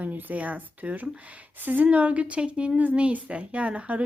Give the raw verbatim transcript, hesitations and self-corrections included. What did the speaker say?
Ön yüze yansıtıyorum. Sizin örgü tekniğiniz neyse, yani haroşa